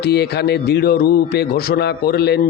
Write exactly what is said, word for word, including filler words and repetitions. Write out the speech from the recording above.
এখানে দৃঢ় রূপে ঘোষণা করলেন।